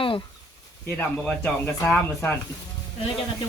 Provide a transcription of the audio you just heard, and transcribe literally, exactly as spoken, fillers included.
เจ๊ดำบอกว่าจองกระซ้ำมาสั่น เออจะกระจ